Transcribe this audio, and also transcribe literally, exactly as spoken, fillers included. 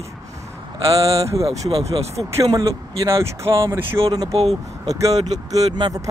Uh, who else? Who else? Who else? Thought Kilman looked, you know, calm and assured on the ball. Aguerd looked good. Mavropanos.